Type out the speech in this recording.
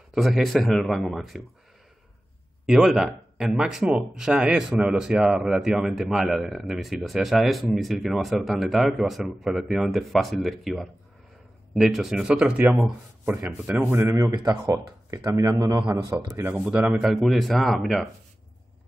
Entonces ese es el rango máximo. Y de vuelta, en máximo ya es una velocidad relativamente mala de misil. O sea, ya es un misil que no va a ser tan letal, que va a ser relativamente fácil de esquivar. De hecho, si nosotros tiramos, por ejemplo, tenemos un enemigo que está hot, que está mirándonos a nosotros, y la computadora me calcula y dice: "Ah, mira,